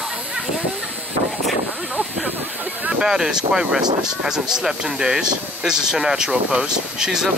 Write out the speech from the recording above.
Really? Bata is quite restless, hasn't slept in days. This is her natural pose. She's